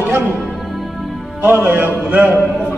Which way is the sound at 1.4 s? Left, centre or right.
Right.